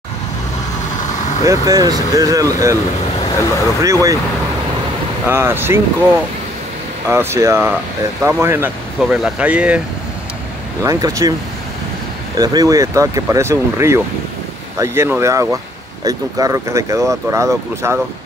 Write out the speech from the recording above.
Este es el freeway a 5 hacia, estamos sobre la calle Lankershim. El freeway está que parece un río, está lleno de agua. Hay un carro que se quedó atorado, cruzado.